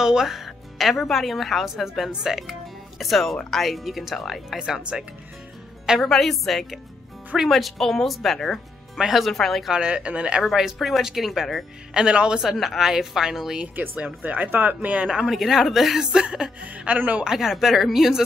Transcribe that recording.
So everybody in the house has been sick. So you can tell I sound sick. Everybody's sick, pretty much almost better. My husband finally caught it, and then everybody's pretty much getting better. And then all of a sudden I finally get slammed with it. I thought, man, I'm gonna get out of this. I don't know, I got a better immune system.